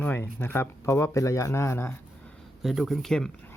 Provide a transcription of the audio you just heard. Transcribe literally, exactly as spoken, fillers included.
หน่อยนะครับ เพราะว่าเป็นระยะหน้านะ จะดูเข้มๆ